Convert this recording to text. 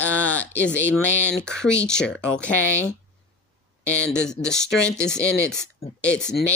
is a land creature, okay? And the strength is in its